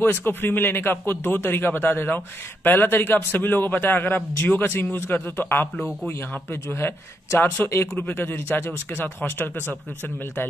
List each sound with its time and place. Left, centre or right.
0.0 s a man's voice: left